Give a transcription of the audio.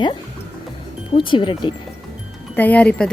பூச்சி விரட்டி தயாரிப்பது.